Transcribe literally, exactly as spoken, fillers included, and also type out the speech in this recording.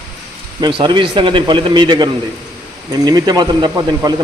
మేము సర్వీస్ ఇస్తాం కదా, దీని ఫలితం మీ దగ్గర ఉంది. మేము నిమిత్తం మాత్రం తప్ప దీని ఫలితం.